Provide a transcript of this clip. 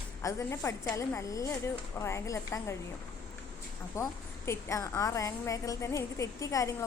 അത് തന്നെ പഠിച്ചാൽ നല്ലൊരു റാങ്കിലെത്താൻ കഴിയും. അപ്പോൾ ആ റാങ്ക് മേക്കറിൽ തന്നെ എനിക്ക് തെറ്റിയ കാര്യങ്ങളൊക്കെ.